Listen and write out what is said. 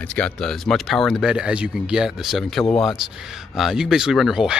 It's got as much power in the bed as you can get, the 7 kilowatts. You can basically run your whole